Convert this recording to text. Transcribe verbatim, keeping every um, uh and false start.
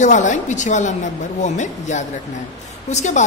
वाला है पीछे वाला नंबर वो हमें याद रखना है। उसके बाद।